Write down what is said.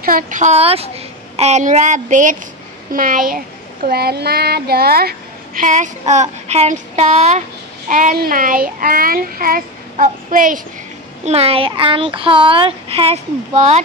Turtles and rabbits. My grandmother has a hamster and my aunt has a fish. My uncle has bird.